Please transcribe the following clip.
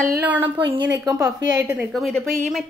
നല്ലോണം പൊങ്ങി നിൽക്കും, പഫി ആയിട്ട് നിൽക്കും. ഇതിപ്പോൾ ഈ